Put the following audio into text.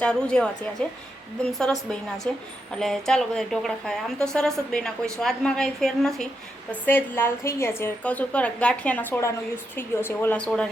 રૂ જેવા થયા છે, એકદમ સરસ બન્યા છે. એટલે ચાલો બધા ઢોકળા ખાય. આમ તો સરસ જ બન્યા, કોઈ સ્વાદમાં કાંઈ ફેર નથી, બસ સહેજ લાલ થઈ ગયા છે. કહું છું ખરા, ગાંઠિયાના સોડાનો યુઝ થઈ ગયો છે, ઓલા સોડાની.